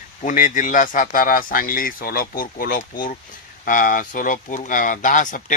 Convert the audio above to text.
Pune जिल्हा, Satara, Sangli, Solapur, Kolhapur, Solapur 10 September.